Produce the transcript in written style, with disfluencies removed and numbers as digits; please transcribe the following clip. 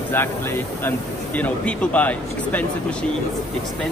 Exactly. And you know, people buy expensive machines, expensive.